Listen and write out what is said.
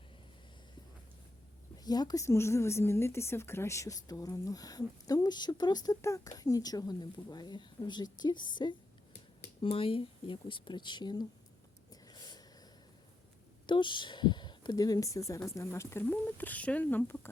Якось, можливо, змінитися в кращу сторону. Тому що просто так нічого не буває. В житті все має якусь причину. Тож, подивимося зараз на наш термометр, що він нам покаже.